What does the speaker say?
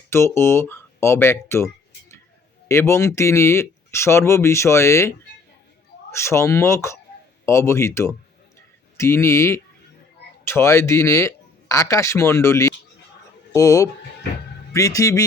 ও অব্যক্ত, এবং তিনি সর্ববিষয়ে সম্যক অবহিত। তিনি 6 দিনে আকাশমণ্ডলী ও পৃথিবী।